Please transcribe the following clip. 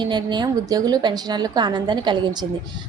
ఈ నిర్ణయం ఉద్యోగులు, పెన్షనర్లకు ఆనందాన్ని కలిగించింది.